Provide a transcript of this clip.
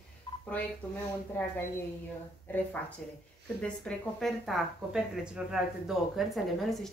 Proiectul meu, întreaga ei refacere. Cât despre copertele celorlalte două cărți ale mele, să